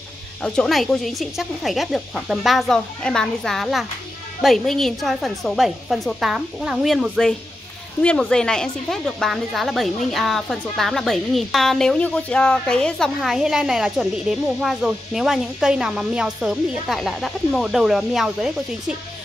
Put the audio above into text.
Ở chỗ này cô chú anh chị chắc cũng phải ghép được khoảng tầm 3 giờ. Em bán với giá là 70.000 cho phần số 7. Phần số 8 cũng là nguyên một dề. Nguyên một dề này em xin phép được bán với giá là 70, phần số 8 là 70.000. Nếu như cái dòng hài Helen này là chuẩn bị đến mùa hoa rồi. Nếu mà những cây nào mà mèo sớm thì hiện tại là đã bắt mùa đầu là mèo rồi đấy cô chú anh chị.